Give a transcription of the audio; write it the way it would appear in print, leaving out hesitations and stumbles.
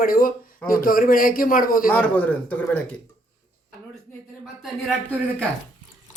ನೀವು ತೊಗರಿ ಬೇಳೆ ಹಾಕಿ ಮಾಡ್ಬೋದು ಇದನ್ನ. ಮಾಡ್ಬೋದು ರೀ ತೊಗರಿ ಬೇಳೆ ಹಾಕಿ. ನೋಡಿ ಸ್ನೇಹಿತರೆ, ಮತ್ತೆ ನೀರು ಹಾಕ್ತೀವಿ ಇದಕ್ಕೆ.